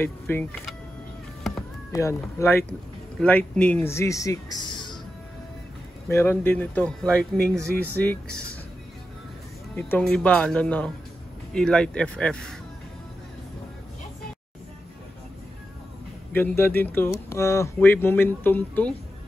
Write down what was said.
Light pink. Yan, Lightning Z6. Meron din ito, Lightning Z6. Itong iba, ano na, E-Light FF. Ganda din to. Wave Momentum 2.